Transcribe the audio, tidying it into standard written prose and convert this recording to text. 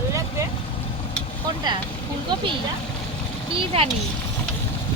কোনটা ফুলকপি কি জানি।